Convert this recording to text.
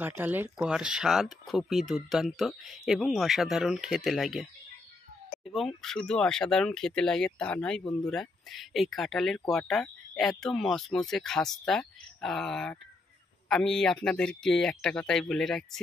কাঁঠালের কোয়ার স্বাদ খুবই দুর্দান্ত এবং অসাধারণ খেতে লাগে। এবং শুধু অসাধারণ খেতে লাগে তা নয় বন্ধুরা, এই কাঁঠালের কোয়াটা এত মচমচে খাস্তা। আর আমি আপনাদেরকে একটা কথাই বলে রাখছি।